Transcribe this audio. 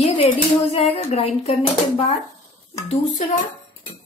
ये रेडी हो जाएगा ग्राइंड करने के बाद। दूसरा।